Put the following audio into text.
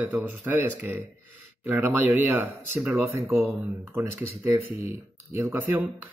De todos ustedes, que la gran mayoría siempre lo hacen con exquisitez y educación.